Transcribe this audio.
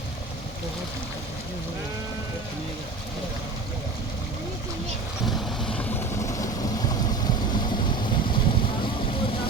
(no speech)